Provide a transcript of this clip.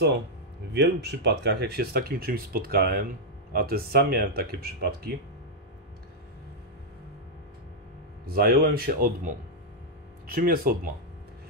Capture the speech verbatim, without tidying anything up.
Co? W wielu przypadkach, jak się z takim czymś spotkałem, a też sam miałem takie przypadki, zająłem się odmą. Czym jest odma?